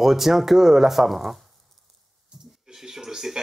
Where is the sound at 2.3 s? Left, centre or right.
Right.